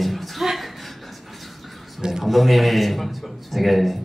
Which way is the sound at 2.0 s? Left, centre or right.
Centre.